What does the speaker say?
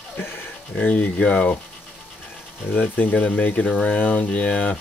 There you go. Is that thing gonna make it around? Yeah.